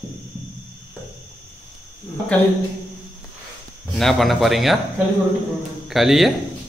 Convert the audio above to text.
களி. என்ன பண்ண போறீங்க? களி உருட்டு போகிறேன். களியை?